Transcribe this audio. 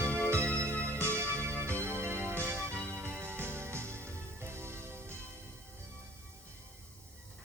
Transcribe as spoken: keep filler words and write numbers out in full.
(no speech)